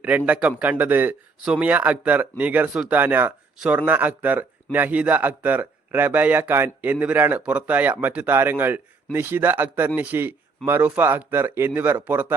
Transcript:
രണ്ടക്കം കണ്ടത്. സുമിയ അക്തർ, നിഗർ സുൽത്താന, ഷൊർണ അക്തർ, നഹീദ അക്തർ, റബായ ഖാൻ എന്നിവരാണ് പുറത്തായ മറ്റു താരങ്ങൾ. നിഷിദ അക്തർ നിഷി, മറൂഫ അക്തർ എന്നിവർ.